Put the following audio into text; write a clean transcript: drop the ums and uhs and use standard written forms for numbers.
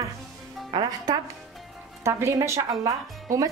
راه طاب لي ما شاء الله. وما.